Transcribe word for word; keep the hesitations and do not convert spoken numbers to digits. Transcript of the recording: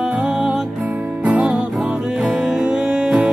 আধারে।